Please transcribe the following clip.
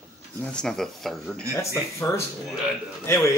That's not the third. That's the first one. Anyway.